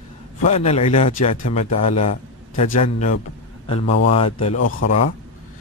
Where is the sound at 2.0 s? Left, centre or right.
Left.